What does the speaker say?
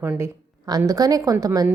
అందుకనే కొంతమంది.